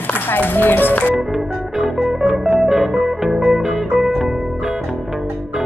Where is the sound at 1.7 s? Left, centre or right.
Centre.